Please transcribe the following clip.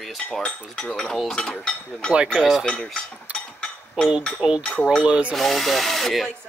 Part was drilling holes in your like nice fenders. Old Corollas and old. Yeah.